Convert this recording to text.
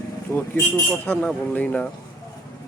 তো কিছু কথা না বললেই না।